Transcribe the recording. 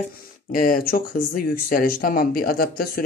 Çok hızlı yükseliş. Tamam, bir adapte süreci.